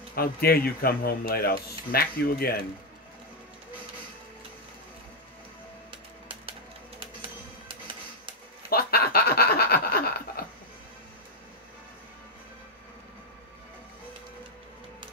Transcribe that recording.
How dare you come home late? I'll smack you again.